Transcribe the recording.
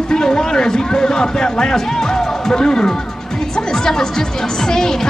Feet of water as he pulled off that last maneuver. Some of this stuff is just insane.